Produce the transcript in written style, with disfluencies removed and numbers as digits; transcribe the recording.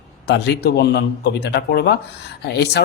তার ঋতু বর্ণন কবিতাটা পড়বা। এছাড়াও।